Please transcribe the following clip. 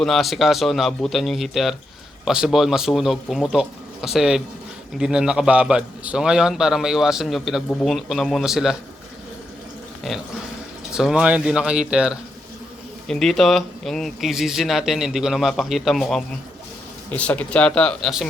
Naasikaso, naabutan yung heater, possible masunog, pumutok kasi hindi na nakababad. So ngayon, para maiwasan yung pinagbubunot ko na muna sila. Ayan. So yung mga hindi naka-heater, yung dito, yung KZZ natin, hindi ko na mapakita, mukhang may sakit yata kasi.